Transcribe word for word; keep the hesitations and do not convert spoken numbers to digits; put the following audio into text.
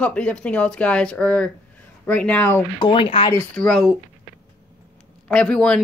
Companies, everything else, guys, are right now going at his throat. Everyone.